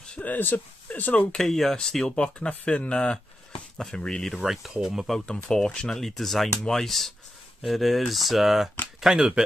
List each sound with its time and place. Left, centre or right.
0.2 s speech: left
1.3 s speech: centre
4.4 s speech: centre
5.2 s speech: centre
9.0 s speech: centre